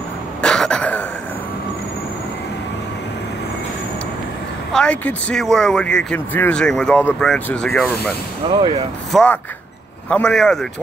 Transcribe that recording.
I could see where it would get confusing with all the branches of government. Oh, yeah. Fuck. How many are there?